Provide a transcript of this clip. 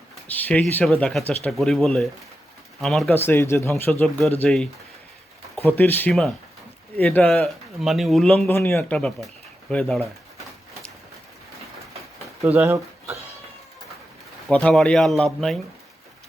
সেই হিসাবে দেখার চেষ্টা করি বলে আমার কাছে এই যে ধ্বংসযজ্ঞের যেই ক্ষতির সীমা, এটা মানে উল্লঙ্ঘনীয় একটা ব্যাপার হয়ে দাঁড়ায়। তো যাই হোক, কথা বাড়িয়ে আর লাভ নাই।